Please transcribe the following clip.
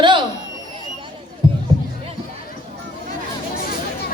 Bro.